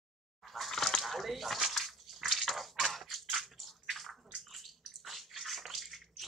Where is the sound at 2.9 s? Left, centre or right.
Centre.